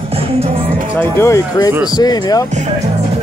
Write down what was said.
That's how you do it. You create the scene, yep.